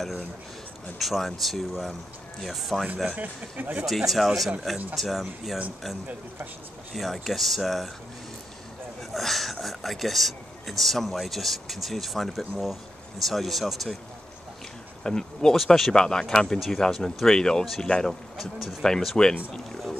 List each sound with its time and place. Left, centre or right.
0.9 s speech: centre
3.2 s speech: right
3.8 s speech: centre
6.9 s speech: centre
9.1 s speech: centre
15.0 s speech: centre
15.5 s speech: centre
15.9 s speech: centre
18.4 s speech: centre
18.9 s speech: centre